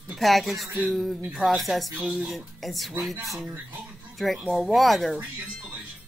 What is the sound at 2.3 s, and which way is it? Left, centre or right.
Speech, centre.